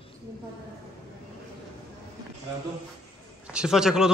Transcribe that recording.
Ce face acolo,